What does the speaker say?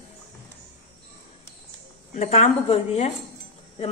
இந்த காம்பு பகுதியை.